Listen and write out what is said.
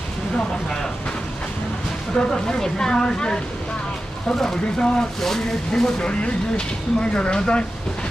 穿衫房台啊！啊，早早不用穿衫，早早无穿衫，小你咧，一千块小你咧，你问伊就两知。